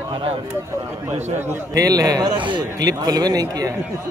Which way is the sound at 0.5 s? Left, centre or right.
Right.